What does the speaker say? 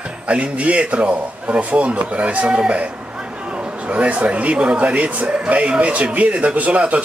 All'indietro profondo per Alessandro Bei, sulla destra è libero Dariz, Bei invece viene da questo lato a